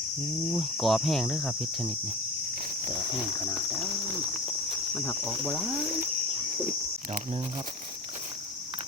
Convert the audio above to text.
อู้ยกรอบแห้งเด้อครับเห็ดชนิดนี้ กรอบแห้งขนาดได้ มันหักออกบ่หลาย ดอกหนึ่งครับ